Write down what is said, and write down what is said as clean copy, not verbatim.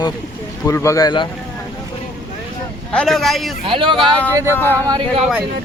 पूल बघायला. Hello guys. Hello guys, ये देखो हमारी गांव की.